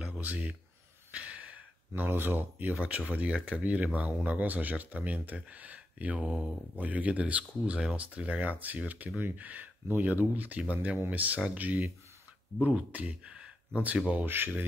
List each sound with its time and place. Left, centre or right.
0.2 s speech: right
1.1 s sigh: centre
2.0 s speech: right